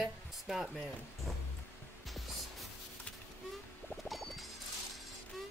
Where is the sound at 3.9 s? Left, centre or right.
Centre.